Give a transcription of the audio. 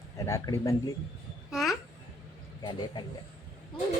રાખડી બાંધી લીધી? હા. ક્યાં દેખાડી દે.